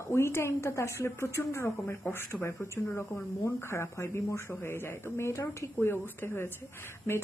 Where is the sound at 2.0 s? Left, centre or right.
Left.